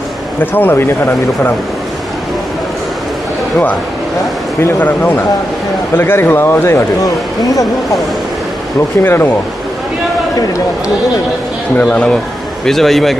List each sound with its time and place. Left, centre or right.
0.4 s speech: left
4.7 s a man's voice: left
9.0 s speech: left
11.8 s a man's voice: centre